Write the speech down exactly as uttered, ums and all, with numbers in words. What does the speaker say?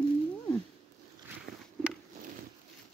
ม